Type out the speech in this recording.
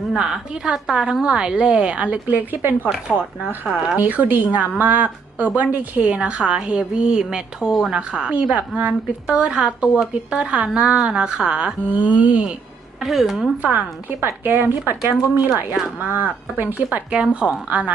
นะที่ทาตาทั้งหลายแหล่อันเล็กๆที่เป็น pot ๆนะคะ นี่คือดีงามมาก Urban Decay นะคะ Heavy Metal นะคะ มีแบบงาน glitter ทาตัว glitter ทาหน้านะคะ นี่ ถึงฝั่งที่ปัดแก้มที่ปัดแก้มก็มีหลายอย่างมาก จะเป็นที่ปัดแก้มของอา